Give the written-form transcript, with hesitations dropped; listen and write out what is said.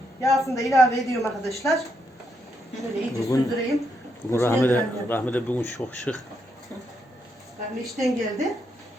Yağsını da ilave ediyorum arkadaşlar. Şöyle iyice süzdüreyim. Bugün Rahmi de bugün çok şık. Rahmi işten geldi.